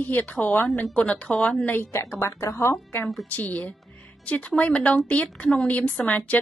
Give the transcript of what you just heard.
ហាធម៌និងគុណធម៌នៃកាកបាទក្រហមកម្ពុជា។ ជាថ្មីម្ដងទៀត ក្នុងនាមសមាជិក។